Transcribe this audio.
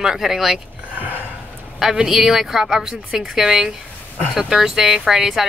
I'm not kidding, I've been eating like crap ever since Thanksgiving. So Thursday, Friday, Saturday.